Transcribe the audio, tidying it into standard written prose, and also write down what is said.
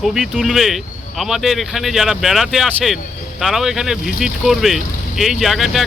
ছবি তুলবে, আমাদের এখানে যারা বেড়াতে আসেন তারাও এখানে ভিজিট করবে। এই জায়গাটা।